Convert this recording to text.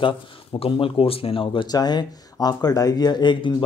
का मुकम्मल कोर्स लेना होगा। चाहे आपका डायरिया एक दिन।